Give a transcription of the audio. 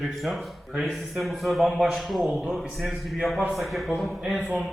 Direksiyon. Kayış sistemi bu sefer bambaşka oldu. İstediğimiz gibi yaparsak yapalım. En son